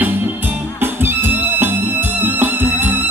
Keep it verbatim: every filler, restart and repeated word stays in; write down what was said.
(no speech)